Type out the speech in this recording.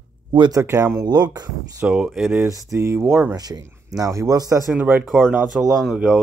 With the camo look, so it is the Warmachine. Now, he was testing the red car not so long ago.